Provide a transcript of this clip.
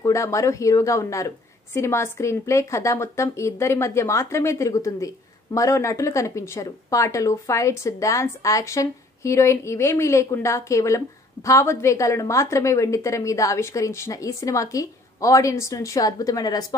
కూడా మరో హీరోగా ఉన్నారు. Cinema screen play, కథ మొత్తం ఈ ఇద్దరి మధ్య మాత్రమే తిరుగుతుంది. మరో నటులు కనిపించరు. పాటలు, fights, dance, action, heroine ఇవేమీ లేకుండా కేవలం భావోద్వేగాలను మాత్రమే వెండితెర మీద ఆవిష్కరించిన ఈ సినిమాకి ఆడియన్స్ నుంచి అద్భుతమైన రెస్పాన్స్.